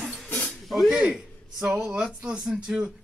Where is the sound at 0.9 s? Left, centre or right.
Centre.